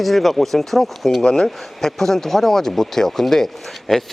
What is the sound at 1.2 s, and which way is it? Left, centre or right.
Speech, centre.